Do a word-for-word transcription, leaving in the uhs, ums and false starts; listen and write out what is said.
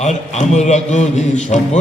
আর আমরা গড়ি স্বপ্ন।